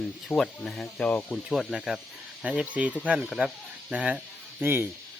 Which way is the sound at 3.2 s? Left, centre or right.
Centre.